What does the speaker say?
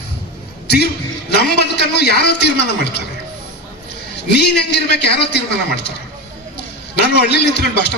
ನಮ್ಮ ಬದುಕನ್ನು ಯಾರೋ ತೀರ್ಮಾನ ಮಾಡ್ತಾರೆ. ನೀನ್ ಹೆಂಗಿರ್ಬೇಕು ಯಾರೋ ತೀರ್ಮಾನ ಮಾಡ್ತಾರೆ. ನಾನು ಹಳ್ಳಿಲಿ ನಿಂತ್ಕೊಂಡು ಭಾಷಣ.